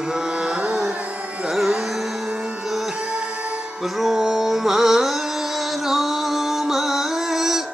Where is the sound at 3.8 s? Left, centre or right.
Centre.